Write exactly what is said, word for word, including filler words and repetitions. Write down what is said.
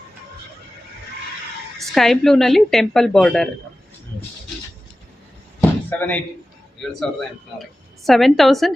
Sky ಬ್ಲೂನಲ್ಲಿ temple border. Seven eight, ಏಳು ಸಾವಿರದ ಎಂಟುನೂರ. Seven thousand.